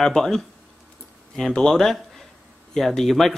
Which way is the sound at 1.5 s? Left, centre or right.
Centre.